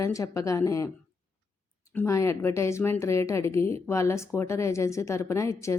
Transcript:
అని చెప్పగానే మా అడ్వర్టైజ్మెంట్ రేట్ అడిగి వాళ్ళ స్కూటర్ ఏజెన్సీ తరపున ఇచ్చేశారు.